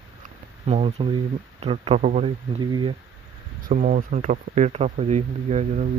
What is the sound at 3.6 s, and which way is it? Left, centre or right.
Speech, right.